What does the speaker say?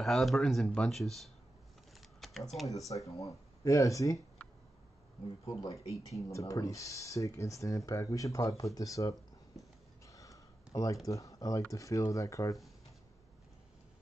Haliburton's in bunches. That's only the second one. Yeah, see? We pulled like 18 It's a pretty sick instant impact. We should probably put this up. I like the feel of that card.